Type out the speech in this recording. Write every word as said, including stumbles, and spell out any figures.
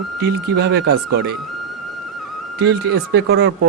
Tilt কিভাবে কাজ করে। টিল্ট স্প্রে করার পর।